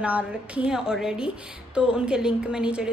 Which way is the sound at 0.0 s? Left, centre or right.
Centre.